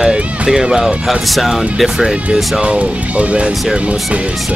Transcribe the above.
Thinking about how to sound different because all bands here mostly is